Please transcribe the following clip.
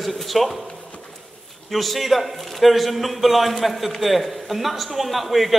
At the top, you'll see that there is a Numberline method there, and that's the one that we're